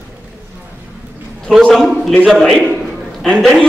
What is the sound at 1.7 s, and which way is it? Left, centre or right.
A man's voice, centre.